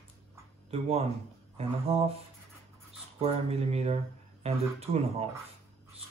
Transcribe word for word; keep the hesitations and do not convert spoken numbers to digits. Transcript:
the one and a half square millimeter, and the two and a half.